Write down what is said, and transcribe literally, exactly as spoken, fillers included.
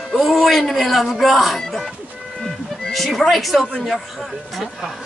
Windmill of God. She breaks open your heart.